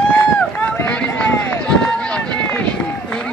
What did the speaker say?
31 minutes on the clock unofficially.